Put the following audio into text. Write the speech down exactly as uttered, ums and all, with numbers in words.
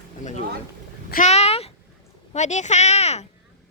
มันอยู่ ค่ะสวัสดีค่ะ